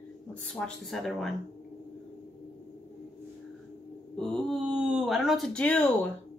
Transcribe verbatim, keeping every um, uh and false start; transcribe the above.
Let's swatch this other one. Ooh, I don't know what to do.